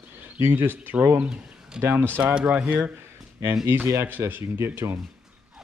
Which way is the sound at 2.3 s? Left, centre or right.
Right.